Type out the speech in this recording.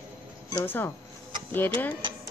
넣어서 얘를.